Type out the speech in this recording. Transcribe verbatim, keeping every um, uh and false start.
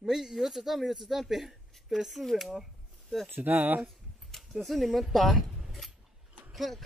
没有子弹，没有子弹，别别死人啊！对，子弹啊！只是你们打，看。